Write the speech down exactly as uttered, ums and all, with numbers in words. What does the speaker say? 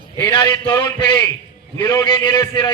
येणारी तरुण पिढी निरोगी, निर्व्यसनी.